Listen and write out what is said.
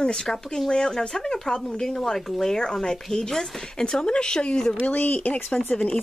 A scrapbooking layout, and I was having a problem getting a lot of glare on my pages, and so I'm going to show you the really inexpensive and easy